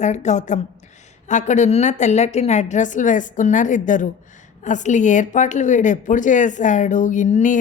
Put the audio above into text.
గౌతమ్. అక్కడున్న తెల్లటి నైట్ డ్రెస్సులు వేసుకున్నారు ఇద్దరు. అసలు ఏర్పాట్లు వీడు ఎప్పుడు చేశాడు? ఇన్ని